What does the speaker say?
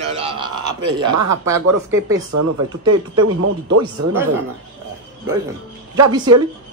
Aperreado. Mas, rapaz, agora eu fiquei pensando, velho. Tu tem um irmão de 2 anos, velho. 2 anos, é. 2 anos. Já visse ele?